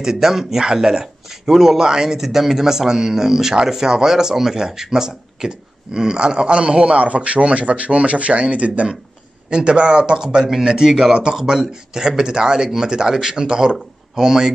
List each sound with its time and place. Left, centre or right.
0.0 s a man's voice: centre